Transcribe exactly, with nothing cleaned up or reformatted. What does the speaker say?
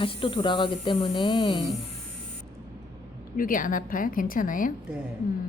다시 또 돌아가기 때문에 여기 안 아파요? 괜찮아요? 네. 음.